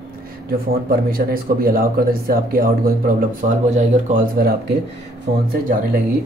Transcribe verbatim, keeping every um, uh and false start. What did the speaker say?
जो phone permission है इसको भी अलाउ कर दे, जिससे आपकी outgoing problem solve हो जाएगी और कॉल्स वगैरह आपके फ़ोन से जाने लगेगी।